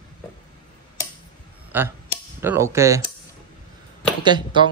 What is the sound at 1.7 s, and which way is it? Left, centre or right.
Speech, centre.